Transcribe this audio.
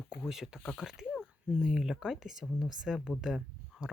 У когось така картина, не лякайтеся, воно все буде.